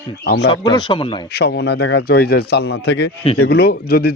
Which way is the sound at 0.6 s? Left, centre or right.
Centre.